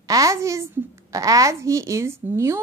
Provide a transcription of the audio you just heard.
As he is new.